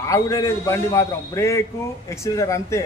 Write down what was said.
ఆగుడే లేదు బండి మాత్రం, బ్రేకు ఎక్సిలేటర్ అంతే.